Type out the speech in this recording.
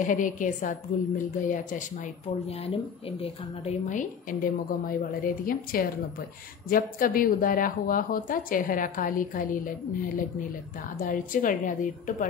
ചെഹരെ K സാത്ത് Gul mill Gaya ചഷ്മ. ഇപ്പോൾ ഞാനും എന്റെ കണ്ണടയുമായി എന്റെ മുഖവുമായി വളരെയധികം ചേർന്ന് പോയി. ജബ് കഭി ഉദാരാ ഹുവാ ഹോത്ത ചെഹര കാലി കാലി ലഗ്നി ലഗ്ത. അത് അഴിച്ചു കഴിഞ്ഞ് അത് ഇട്ട്.